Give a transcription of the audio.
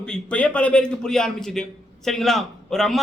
இப்பயே பல பேருக்கு புரிய ஆரம்பிச்சுட்டு. சரிங்களா? ஒரு அம்மா.